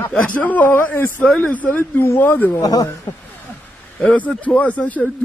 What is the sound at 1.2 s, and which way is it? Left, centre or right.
Speech, centre.